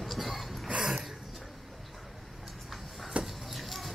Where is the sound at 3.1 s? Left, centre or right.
Right.